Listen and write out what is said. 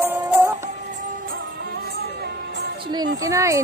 Actually इनके ना।